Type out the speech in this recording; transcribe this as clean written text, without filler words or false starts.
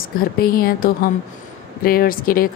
घर पे ही हैं तो हम प्रेयर्स के लिए।